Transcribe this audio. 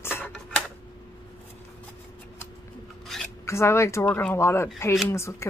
Because I like to work on a lot of paintings with